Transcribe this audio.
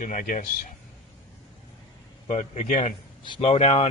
I guess. But again, slow down.